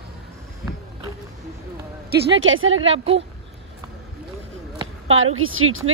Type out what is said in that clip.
कृष्णा कैसा लग रहा है आपको पारो की स्ट्रीट्स में?